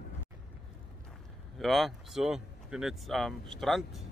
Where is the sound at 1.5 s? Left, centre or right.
Centre.